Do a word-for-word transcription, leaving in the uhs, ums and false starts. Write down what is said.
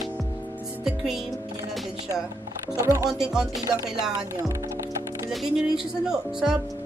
This is the cream. Ganyan lang din siya. Sobrang onting-onti lang kailangan nyo. Ilagay nyo rin siya sa, lo sa.